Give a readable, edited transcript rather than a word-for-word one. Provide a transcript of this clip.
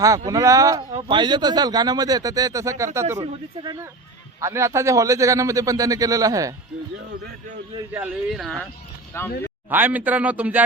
हा, कोणाला पाहिजे असेल गाण्यामध्ये तर ते तसं करतात. होलीचं गाणं. आणि आता जे हॉलेच्या गाण्यामध्ये पण त्याने केलेलं आहे. हाय मित्रांनो, तुमच्या.